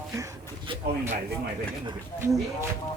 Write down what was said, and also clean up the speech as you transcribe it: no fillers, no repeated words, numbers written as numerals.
เอาอย่างไรเรื่องใหม่ไปเนี่ยหมด